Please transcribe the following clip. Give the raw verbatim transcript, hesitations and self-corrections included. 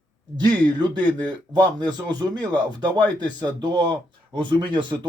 Дії людини вам не зрозуміла, вдавайтеся до розуміння ситуації.